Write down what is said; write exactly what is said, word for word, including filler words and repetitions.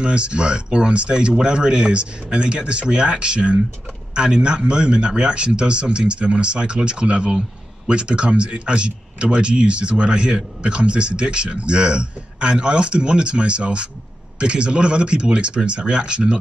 Right. Or on stage or whatever it is, and they get this reaction. And in that moment, that reaction does something to them on a psychological level, which becomes, as you, the word you used is the word I hear, becomes this addiction. Yeah. And I often wonder to myself, because a lot of other people will experience that reaction and not